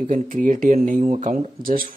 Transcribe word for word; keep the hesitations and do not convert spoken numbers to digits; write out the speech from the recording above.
You can create a new account. Just.